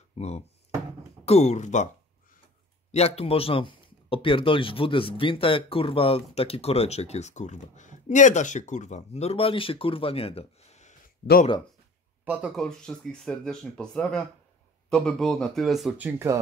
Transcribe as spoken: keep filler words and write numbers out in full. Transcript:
No. Kurwa. Jak tu można opierdolić wódę z gwinta, jak kurwa taki koreczek jest, kurwa. Nie da się, kurwa. Normalnie się, kurwa, nie da. Dobra. Patokol wszystkich serdecznie pozdrawia. To by było na tyle z odcinka.